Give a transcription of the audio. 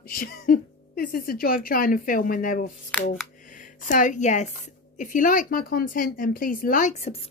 This is the joy of trying to film when they're off school. So yes, if you like my content, then please like, subscribe.